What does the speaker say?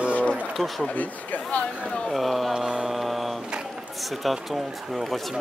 Toshogu. C'est un temple relativement